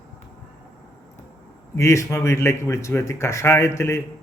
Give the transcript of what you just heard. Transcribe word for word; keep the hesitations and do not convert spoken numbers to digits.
ഗ്രീഷ്മ വീട്ടിലേക്ക് വിളിച്ചു വരുത്തി കഷായത്തിൽ.